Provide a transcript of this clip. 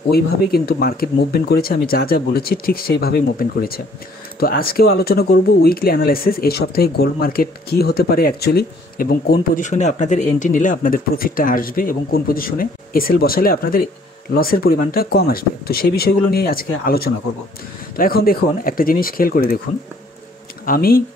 ওইভাবে কিন্তু market movement করেছে। আমি যা যা বলেছি ঠিক সেইভাবেই মুভমেন্ট করেছে। তো আজকেও আলোচনা করব উইকলি অ্যানালাইসিস, এই সপ্তাহে গোল্ড মার্কেট কী হতে পারে অ্যাকচুয়ালি এবং কোন পজিশনে আপনাদের এন্ট্রি নিলে আপনাদের প্রফিটটা আসবে এবং কোন পজিশনে এসএল বসালে আপনাদের লসের পরিমাণটা কম আসবে। তো সেই বিষয়গুলো নিয়ে আজকে আলোচনা করব। তো এখন দেখুন, একটা জিনিস খেয়াল করে দেখুন, আমি